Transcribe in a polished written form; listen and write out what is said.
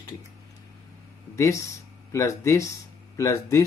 This plus this plus this.